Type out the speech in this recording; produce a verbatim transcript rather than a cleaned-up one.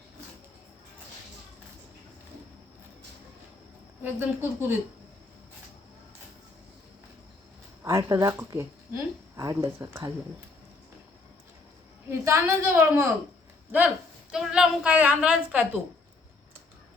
एकदम कुरकुरीत. अंडा दाखव की. हम्म? अंड्याचं खाल्लेलं. इथं आण ना जवळ मग. धर, तेवढं लावून काय आंधळाच काय तू?